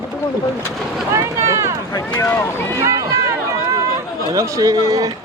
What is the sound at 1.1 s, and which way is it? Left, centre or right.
Speech, right.